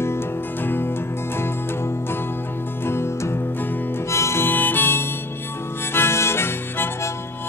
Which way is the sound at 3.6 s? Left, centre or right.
Left.